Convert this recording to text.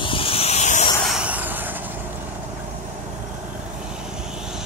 (no speech)